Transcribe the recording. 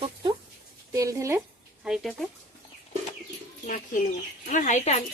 একটু তেল ঢেলে হাঁড়িটাকে মাখিয়ে নেবো। আমার হাঁড়িটা।